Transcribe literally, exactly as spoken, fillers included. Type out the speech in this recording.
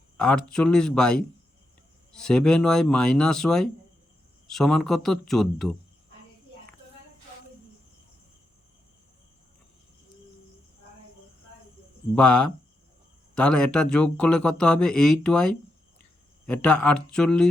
আটচল্লিশ by seven Y minus Y সমান কত? চোদ্দো। বা তাহলে এটা যোগ করলে কত হবে? এইট ওয়াই, এটা আটচল্লিশ।